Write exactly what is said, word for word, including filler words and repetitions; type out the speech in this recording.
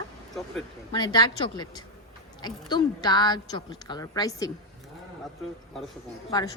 Chocolate. মানে dark chocolate, একদম dark chocolate colour. Pricing? মাত্র বারোশো পঞ্চাশ। বারোশো।